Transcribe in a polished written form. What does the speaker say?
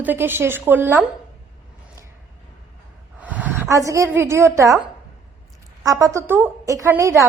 থেকে শেষ করলাম। আজকের ভিডিওটা আপাতত এখানেই।